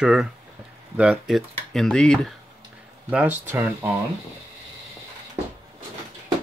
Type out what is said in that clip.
Sure that it indeed does turn on.